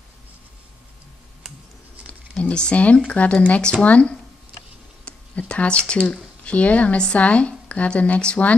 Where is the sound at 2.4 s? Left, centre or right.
Left.